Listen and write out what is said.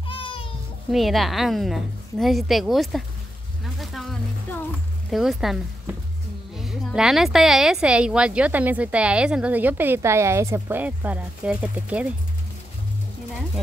Mira, Ana. No sé si te gusta. No, que está bonito. ¿Te gusta, Ana? Sí. La Ana es talla S, igual yo también soy talla S, entonces yo pedí talla S, pues, para que ver que te quede. Mira.